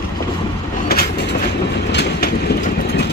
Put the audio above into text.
(no speech)